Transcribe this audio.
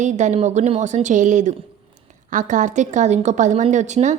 దాని మొగుడిని మోసం చేయలేదు. ఆ కార్తీక్ కాదు, ఇంకో 10 మంది వచ్చినా.